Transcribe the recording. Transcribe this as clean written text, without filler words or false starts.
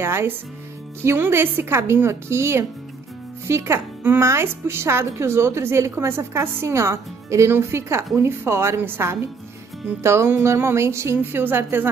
Que um desse cabinho aqui fica mais puxado que os outros e ele começa a ficar assim, ó. Ele não fica uniforme, sabe? Então, normalmente em fios artesanais,